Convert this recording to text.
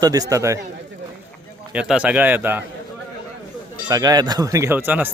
दिसतात आहे. येता सगळा येता, सगळा येता, पण घेवचा नसता.